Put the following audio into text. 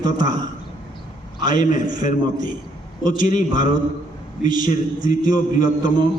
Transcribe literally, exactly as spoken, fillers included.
তথা আইএমএফ এর মতে অচিরেই ভারত বিশ্বের তৃতীয় বৃহত্তম।